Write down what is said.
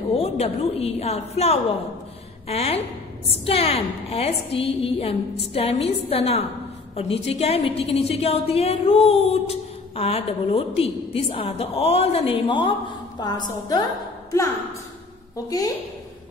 Flower, flower. And stem, STEM, stem means तना। और नीचे क्या है? मिट्टी के नीचे क्या होती है? Root, ROOT. This are the all the name of parts of the plant. Okay.